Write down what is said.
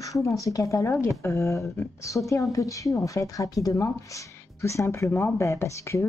Dans ce catalogue, sauter un peu dessus en fait rapidement, tout simplement parce que.